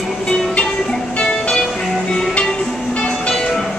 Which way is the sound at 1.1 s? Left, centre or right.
Centre.